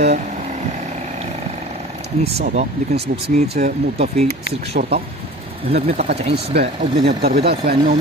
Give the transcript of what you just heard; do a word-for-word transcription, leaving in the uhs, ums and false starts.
النصابه اللي كينصبوا بسميت موظفي سلك الشرطة هنا بمنطقة عين السبع او بمدينة الدار البيضاء، فإنهم.